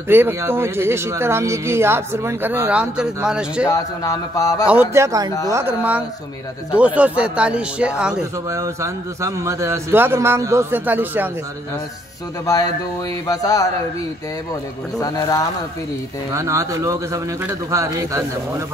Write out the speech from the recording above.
प्रिय भक्तों, जय सीताराम जी की। आप श्रवण कर रहे हैं रामचरितमानस से अयोध्या कांड, दुआ क्रमांक 247 से आगे। दुआ क्रमांक 247 से आगे। सुध भय दुई बसार बीते, बोले गुरु सन राम प्रीते। नाथ लोक सब निकट दुखारे कंद मूल।